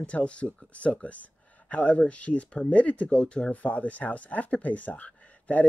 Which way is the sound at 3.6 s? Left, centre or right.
Left.